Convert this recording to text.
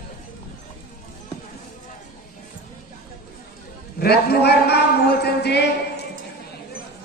Ratnu Verma, Moolchand J.